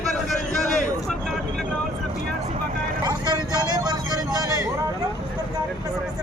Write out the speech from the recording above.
పరిష్కరించాలి. మున్సిపల్ కార్మికులకు రావాల్సిన పీఆర్సీ బకాయిలు పరిష్కరించాలి, పరిష్కరించాలి. పోరాటం మున్సిపల్ కార్మికుల సమస్య.